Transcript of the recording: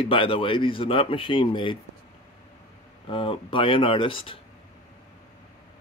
By the way, these are not machine made, by an artist.